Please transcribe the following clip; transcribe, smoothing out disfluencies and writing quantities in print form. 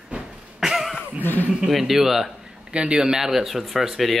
We're gonna do a Mad Libs for the first video.